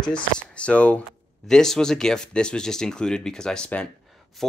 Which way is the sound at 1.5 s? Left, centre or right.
Centre.